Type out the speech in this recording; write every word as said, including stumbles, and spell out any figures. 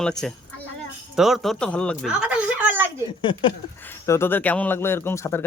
লাগছে তোর? তোর তো ভালো লাগবে। আমার কথা ভালো লাগছে। তো তোদের কেমন লাগলো এরকম সাঁতার?